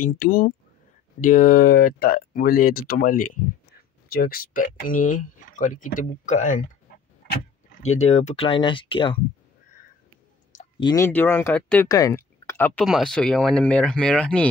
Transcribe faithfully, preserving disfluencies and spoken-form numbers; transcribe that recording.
Pintu dia tak boleh tutup balik. Macam spek ini, kalau kita buka kan, dia ada perkelainan sikit tau. Ini diorang katakan, apa maksud yang warna merah-merah ni?